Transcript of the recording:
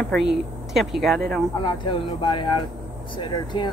Temp you got it on. I'm not telling nobody how to set their temp.